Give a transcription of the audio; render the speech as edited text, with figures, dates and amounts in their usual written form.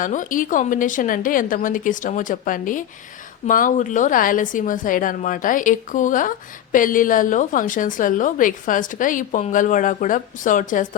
ఈ కాంబినేషన్ అంటే ఎంతమందికి ఇష్టమో చెప్పండి. మా ఊర్లో రాయలసీమ సైడ్ అనమాట, ఎక్కువగా పెళ్ళిళ్ళల్లో ఫంక్షన్స్లలో బ్రేక్ఫాస్ట్గా ఈ పొంగల్ వడ కూడా సర్వ్ చేస్తూ.